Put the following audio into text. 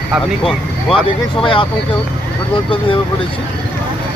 আপনি কি ধোঁয়া দেখেই সবাই আতঙ্কে ঘটনাস্থলে নেমে পড়েছি।